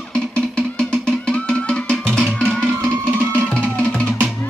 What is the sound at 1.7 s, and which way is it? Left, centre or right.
Music, centre.